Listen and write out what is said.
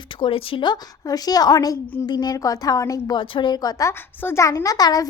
করেছিল। সে অনেক দিনের কথা, অনেক বছরের কথা। সো জানি না তারা।